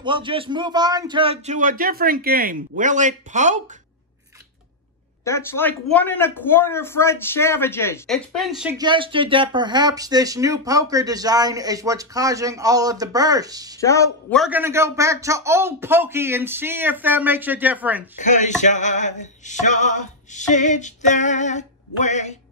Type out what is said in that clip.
We'll just move on to a different game. Will it poke? That's like 1 1/4 Fred Savages. It's been suggested that perhaps this new poker design is what's causing all of the bursts. So we're gonna go back to old Pokey and see if that makes a difference. 'Cause I sausage that way.